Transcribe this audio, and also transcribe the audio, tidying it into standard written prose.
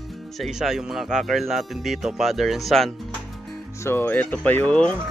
Isa-isa yung mga cockerel natin dito, father and son. So ito pa yung